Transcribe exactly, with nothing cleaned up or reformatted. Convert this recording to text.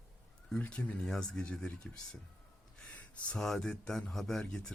Ülkemin yaz geceleri gibisin. Saadetten haber getiren.